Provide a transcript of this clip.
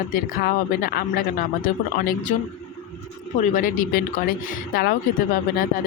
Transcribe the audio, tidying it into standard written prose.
খাওয়া হবে না। আমরা কেন, আমাদের উপর অনেকজন পরিবারে ডিপেন্ড করে, তারাও খেতে পাবে না। তাদের।